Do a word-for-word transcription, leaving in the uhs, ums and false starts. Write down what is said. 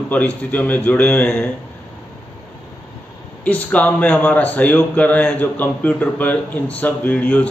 परिस्थितियों में जुड़े हुए हैं, इस काम में हमारा सहयोग कर रहे हैं, जो कंप्यूटर पर इन सब वीडियोज़।